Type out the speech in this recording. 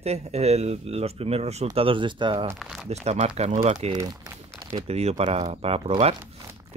Los primeros resultados de esta marca nueva que he pedido para probar.